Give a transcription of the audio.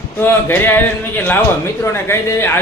તો ઘરે આવીને મેં કે લાવો મિત્રોને કહી દેવી.